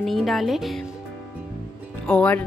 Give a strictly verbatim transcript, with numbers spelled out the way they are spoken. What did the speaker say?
नहीं डालें। और।